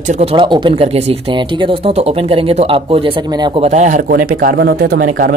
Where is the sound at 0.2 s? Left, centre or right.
Right.